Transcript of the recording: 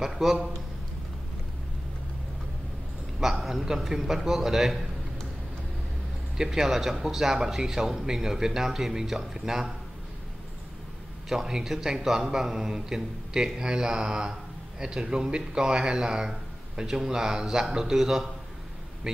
Password. Bạn ấn confirm password ở đây. Tiếp theo là chọn quốc gia bạn sinh sống. Mình ở Việt Nam thì mình chọn Việt Nam. Chọn hình thức thanh toán bằng tiền tệ hay là Ethereum, Bitcoin hay là nói chung là dạng đầu tư thôi. Mình.